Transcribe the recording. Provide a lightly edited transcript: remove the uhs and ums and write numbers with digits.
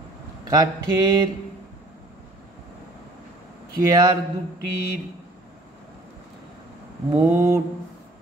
কাঠের চেয়ার দুটির মোট।